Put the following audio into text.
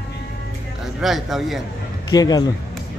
El Ray está bien. ¿Quién ganó?